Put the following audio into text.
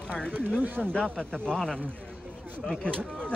Are loosened up at the bottom because